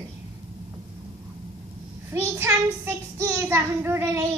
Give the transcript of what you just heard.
3 times 60 is 180.